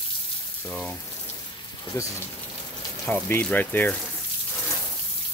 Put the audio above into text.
So, but this is top bead right there.